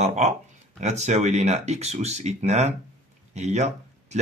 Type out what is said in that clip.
4 غتساوي لينا x أس 2 هي.